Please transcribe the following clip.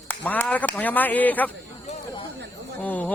มาแล้วครับหนองยามาเอครับ โอ้โห